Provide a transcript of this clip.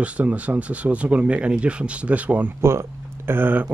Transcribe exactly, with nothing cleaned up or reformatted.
Dust in the sensor, so it's not gonna make any difference to this one, but uh,